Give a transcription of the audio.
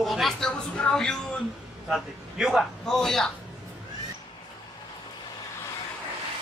रस्त्यावर बसू करावं घेऊन. चालतंय, येऊ का? हो, या.